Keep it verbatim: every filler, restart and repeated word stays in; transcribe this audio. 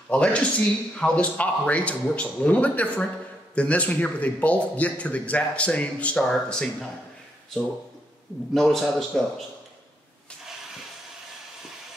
I'll let you see how this operates. It works a little bit different than this one here, but they both get to the exact same star at the same time. So notice how this goes.